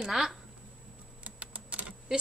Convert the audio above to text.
That.